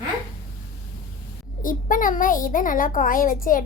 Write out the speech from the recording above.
இப்போ நம்ம இதை நல்லா காய வச்சு.